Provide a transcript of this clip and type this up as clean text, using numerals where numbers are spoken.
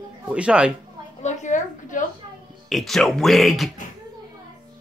What you say? I like your hair, Uncle John. It's a wig!